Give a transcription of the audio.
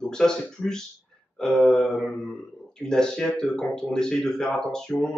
Donc ça, c'est plus une assiette quand on essaye de faire attention.